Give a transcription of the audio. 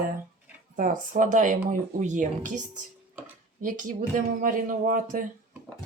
Так, складаємо у ємкість, в якій будемо маринувати.